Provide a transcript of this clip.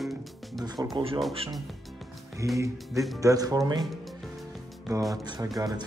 The foreclosure auction. He did that for me, but I got it.